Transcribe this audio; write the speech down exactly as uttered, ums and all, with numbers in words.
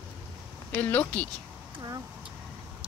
You're lucky. Oh.